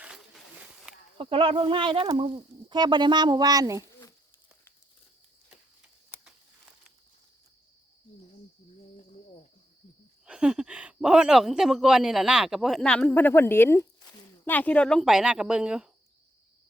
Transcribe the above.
เขาก็รอดท่วงในแล้วล่ะมือแค่บ่ได้มาเมื่อวานนี่ บ่มันออกตั้งแต่เมื่อก่อนนี่แหละหน้ากับหน้ามันบ่ได้พ่นดิน หน้าขี่รถลงไปหน้ากับเบิ่งอยู่